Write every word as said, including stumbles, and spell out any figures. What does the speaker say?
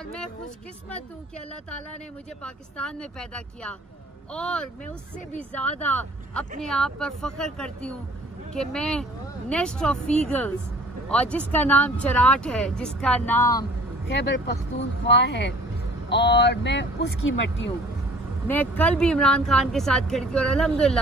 मैं खुशकिस्मत हूँ कि अल्लाह ताला ने मुझे पाकिस्तान में पैदा किया और मैं उससे भी ज़्यादा अपने आप पर फ़ख्र करती हूँ कि मैं nest of eagles और जिसका नाम चराट है, जिसका नाम खैबर पख्तूनख्वा है, और मैं उसकी मट्टी हूँ। मैं कल भी इमरान खान के साथ खड़ी थी और अल्हम्दुलिल्लाह।